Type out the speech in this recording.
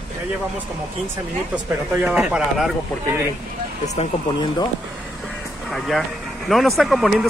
Ya llevamos como 15 minutos, pero todavía va para largo porque miren, están componiendo allá. No, no están componiendo.